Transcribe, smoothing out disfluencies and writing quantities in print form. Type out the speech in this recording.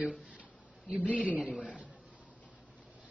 You bleeding anywhere?